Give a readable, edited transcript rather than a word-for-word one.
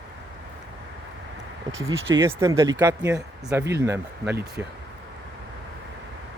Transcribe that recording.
Oczywiście jestem delikatnie za Wilnem na Litwie.